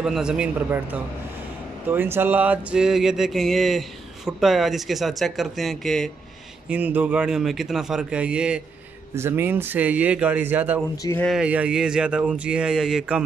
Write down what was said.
बंदा ज़मीन पर बैठता हो। तो इंशाल्लाह आज ये देखें, ये फुट्टा है, आज इसके साथ चेक करते हैं कि इन दो गाड़ियों में कितना फ़र्क है। ये ज़मीन से ये गाड़ी ज़्यादा ऊंची है या ये ज़्यादा ऊंची है या ये कम।